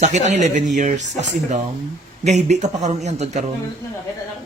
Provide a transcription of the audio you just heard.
Sakit ang 11 years as in dam. Gahibi ka pa karon iyan tod karon. Nakakita na.